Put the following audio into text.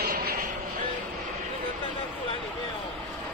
那个站在护栏里面哦。